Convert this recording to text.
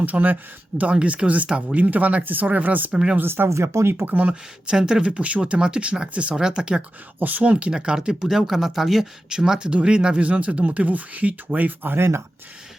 Do angielskiego zestawu. Limitowane akcesoria: wraz z premierą zestawu w Japonii Pokémon Center wypuściło tematyczne akcesoria, takie jak osłonki na karty, pudełka na talie czy maty do gry nawiązujące do motywów Heatwave Arena.